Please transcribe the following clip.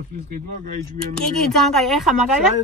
ყიდვა გაიჭვიანო. კი, ძალიან კაი. ეხა მაგალითად.